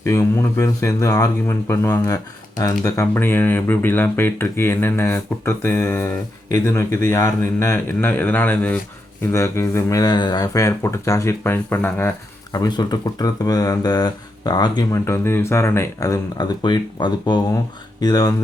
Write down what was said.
இவங்க மூணு பேரும் சேர்ந்து ஆர்கியூமெண்ட் பண்ணுவாங்க. அந்த கம்பெனி எப்படி எப்படிலாம் போயிட்டுருக்கு, என்னென்ன குற்றத்தை எதிர்நோக்கிது, யார் என்ன என்ன எதனால் இந்த இந்த இது மேலே எஃப்ஐஆர் போட்டு charge sheet file பண்ணாங்க அப்படின்னு சொல்லிட்டு குற்றத்தை அந்த ஆர்கியூமெண்ட் வந்து விசாரணை அது போகும். இதில் வந்து.